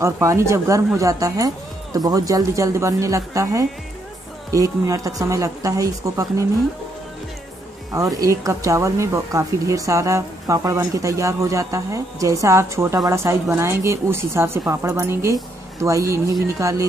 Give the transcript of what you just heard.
और पानी जब गर्म हो जाता है तो बहुत जल्द जल्द बनने लगता है। 1 मिनट तक समय लगता है इसको पकने में। और 1 कप चावल में काफ़ी ढेर सारा पापड़ बन के तैयार हो जाता है। जैसा आप छोटा बड़ा साइज बनाएंगे उस हिसाब से पापड़ बनेंगे। तो आइए इन्हें भी निकाल ले।